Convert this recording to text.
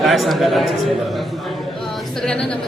काय सांगाल आजच्या संदर्भात? सगळ्यांना नमस्कार.